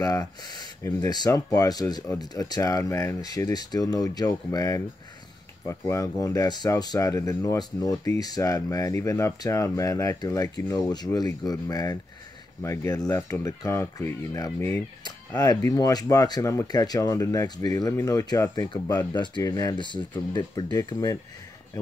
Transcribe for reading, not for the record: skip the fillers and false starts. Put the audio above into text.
In there's some parts of the town, man, shit is still no joke, man. Fuck around going that south side and the north, northeast side, man. Even uptown, man, acting like you know what's really good, man. Might get left on the concrete, you know what I mean? All right, B Marsh Boxing. I'm going to catch y'all on the next video. Let me know what y'all think about Dusty Hernandez's predicament. And